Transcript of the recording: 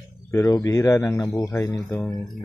Pero bihira nang nabuhay nitong.